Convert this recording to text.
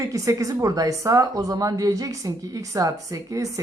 Ki 8'i buradaysa o zaman diyeceksin ki x artı 8.